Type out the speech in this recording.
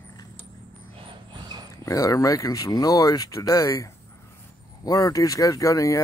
Yeah, they're making some noise today. Wonder if these guys got any